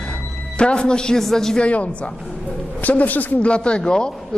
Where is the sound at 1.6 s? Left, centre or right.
Left.